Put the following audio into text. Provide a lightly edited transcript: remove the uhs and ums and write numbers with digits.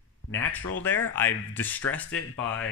Natural there. I've distressed it by